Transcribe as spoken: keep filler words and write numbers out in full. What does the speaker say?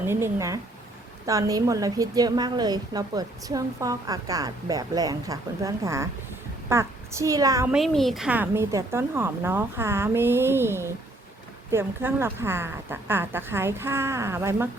นิดนึงนะ ตอนนี้มลพิษเยอะมากเลย เราเปิดเครื่องฟอกอากาศแบบแรงค่ะเพื่อนๆค่ะ ปักชีลาวไม่มีค่ะ มีแต่ต้นหอมเนาะค่ะมี เตรียมเครื่องราคาตะอ่าตะไคร้ค่ะใบมะ